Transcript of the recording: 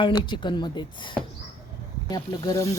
आणि चिकनमध्येच आपलं गरम.